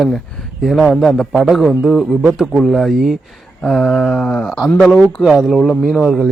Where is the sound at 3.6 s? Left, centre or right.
Centre.